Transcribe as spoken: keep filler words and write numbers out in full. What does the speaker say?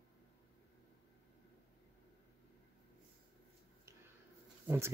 Once again,